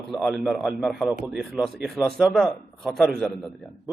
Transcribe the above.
Alimler, merhale okuldu, ihlas, ihlaslar da hatar üzerindedir yani. Bu